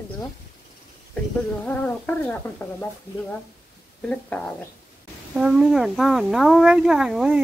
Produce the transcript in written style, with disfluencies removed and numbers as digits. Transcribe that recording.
દવા પછી બધું હરહરો કરી નાખું તો બાપુ દવા લેતા આવે. મિત્રો, 9 વાગ્યા હોય.